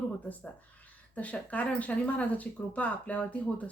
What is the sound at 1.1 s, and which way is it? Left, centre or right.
Speech, left.